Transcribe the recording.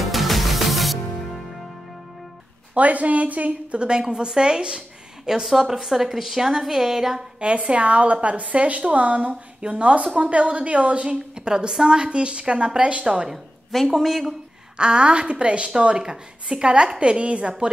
Oi, gente, tudo bem com vocês? Eu sou a professora Cristiana Vieira, essa é a aula para o sexto ano e o nosso conteúdo de hoje é produção artística na pré-história. Vem comigo! A arte pré-histórica se caracteriza por